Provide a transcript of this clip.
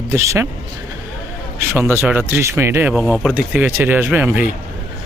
উদ্দেশ্যে সন্ধ্যা 6টা 30 মিনিটে এবং অপর দিক থেকে ছেড়ে আসবে এমভি।